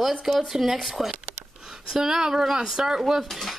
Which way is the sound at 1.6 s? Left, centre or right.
Centre.